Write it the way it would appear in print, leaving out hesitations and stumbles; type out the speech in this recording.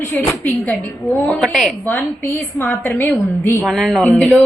Shading pink అండి. ఒకటే. One piece మాత్రమే ఉంది. One and only. ఇందులో.